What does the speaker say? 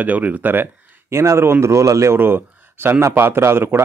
ಅವರು ಇರ್ತಾರೆ. ಏನಾದರೂ ಒಂದು ರೋಲಲ್ಲಿ ಅವರು ಸಣ್ಣ ಪಾತ್ರ ಆದರೂ ಕೂಡ.